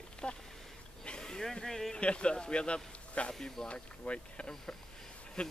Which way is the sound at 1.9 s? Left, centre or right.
Left.